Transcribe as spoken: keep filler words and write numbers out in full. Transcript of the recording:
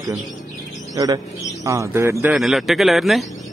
എവിടെ? ആ, ഇത് ഇത് വരുന്നില്ല, ഒറ്റക്കല്ലേ വരുന്നേ?